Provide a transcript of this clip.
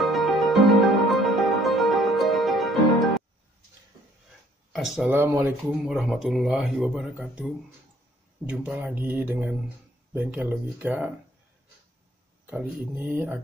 Assalamualaikum warahmatullahi wabarakatuh. Jumpa lagi dengan Bengkel Logika. Kali ini